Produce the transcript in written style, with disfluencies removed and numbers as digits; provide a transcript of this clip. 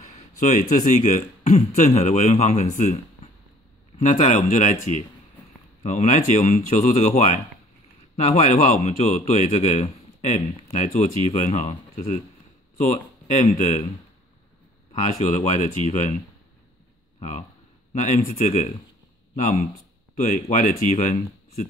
所以这是一个正和的微分方程式。那再来我们就来解，我们来解，我们求出这个 y。那 y 的话，我们就对这个 m 来做积分哈，就是做 m 的 partial 的 y 的积分。好，那 m 是这个，那我们对 y 的积分是。